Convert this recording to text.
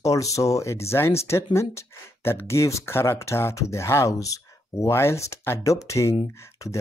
Also a design statement that gives character to the house whilst adopting to the